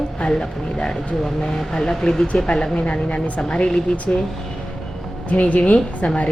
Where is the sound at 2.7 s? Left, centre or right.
Left.